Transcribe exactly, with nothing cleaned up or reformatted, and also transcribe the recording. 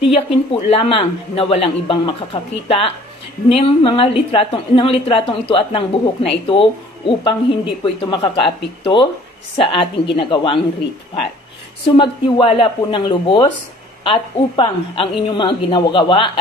Tiyakin po lamang na walang ibang makakakita ng mga litratong, ng litratong ito at ng buhok na ito upang hindi po ito makakaapekto sa ating ginagawang ritual. So magtiwala po ng lubos at upang ang inyong mga ginagawa.